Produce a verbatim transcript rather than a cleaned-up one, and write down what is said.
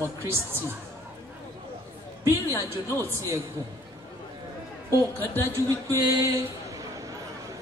Kristi. Bí ìrìn àjò náà ò tiẹ̀ gùn, ohun kan dájú wípé.